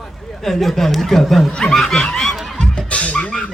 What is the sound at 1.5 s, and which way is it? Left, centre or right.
Snicker, centre.